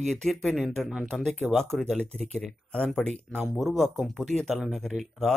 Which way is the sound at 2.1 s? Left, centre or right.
Centre.